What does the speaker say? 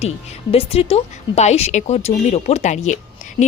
বিস্তৃত 22 একর জমির ওপর দাঁড়িয়ে।